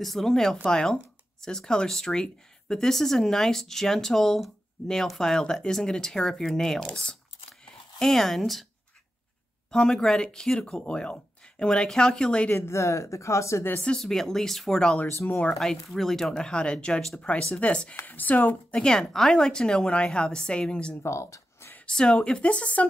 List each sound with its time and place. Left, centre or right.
0.0 s speech: centre
8.0 s speech: centre
9.7 s speech: centre
12.5 s speech: left
13.9 s speech: centre
15.2 s speech: left
15.5 s speech: centre; by 18.8 s left
18.8 s speech: centre
21.0 s speech: left
21.8 s speech: centre